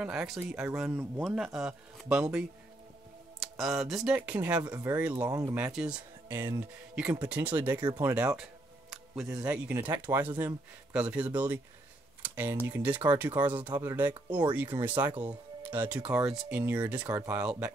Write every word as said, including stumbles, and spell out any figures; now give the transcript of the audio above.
Actually, I run one uh, Bunnelby. Uh, this deck can have very long matches, and you can potentially deck your opponent out with his attack. You can attack twice with him because of his ability, and you can discard two cards on the top of their deck, or you can recycle uh, two cards in your discard pile back.